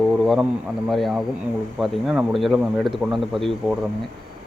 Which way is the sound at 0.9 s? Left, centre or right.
Centre.